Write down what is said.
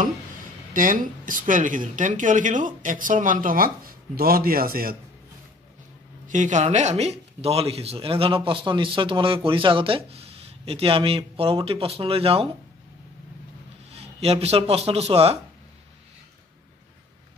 10 square লিখি দিলোঁ। 10 কিয় লিখিলোঁ? এক্সৰ মানটো আমাক 10 দিয়া আছে ইয়াত, সেইকাৰণে আমি 10 লিখিছোঁ। এনেধৰণৰ প্ৰশ্ন নিশ্চয় তোমালোকে কৰিছা আগতে। এতিয়া আমি পৰৱৰ্তী প্ৰশ্নলৈ যাওঁ। ইয়াৰ পিছৰ প্ৰশ্নটো চোৱা।